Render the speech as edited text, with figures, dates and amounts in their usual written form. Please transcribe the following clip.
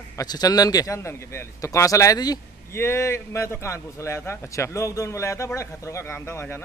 अच्छा, चंदन के। चंदन के 42। तो कहाँ से लाए थे जी? ये मैं तो कानपुर से लाया था। अच्छा। लॉकडाउन में लाया था, बड़ा खतरों का काम था वहाँ जाना।